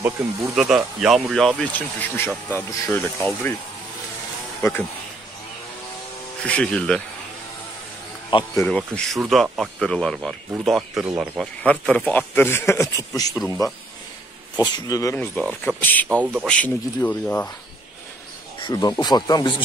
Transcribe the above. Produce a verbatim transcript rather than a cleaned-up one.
Bakın burada da yağmur yağdığı için düşmüş hatta. Dur şöyle kaldırayım. Bakın şu şekilde aktarı, bakın şurada aktarılar var. Burada aktarılar var. Her tarafı aktarı tutmuş durumda. Fasulyelerimiz de arkadaş aldı başını gidiyor ya. Şuradan ufaktan biz bir